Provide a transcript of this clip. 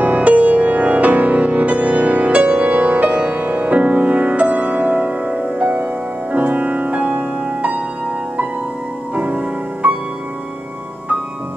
(no speech)